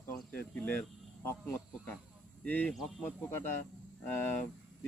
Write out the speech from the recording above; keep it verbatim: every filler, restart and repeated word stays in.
হচ্ছে তিলের হকমত পোকা। এই হকমত পোকাটা।